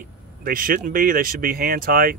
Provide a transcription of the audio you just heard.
They shouldn't be. They should be hand tight.